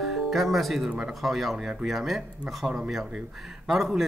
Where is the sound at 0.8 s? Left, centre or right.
Centre.